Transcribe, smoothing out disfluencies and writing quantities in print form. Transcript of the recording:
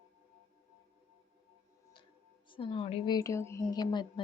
So ನೋಡಿ, ವೀಡಿಯೋಗೆ ಹೀಗೆ ಮಧ್ಯ.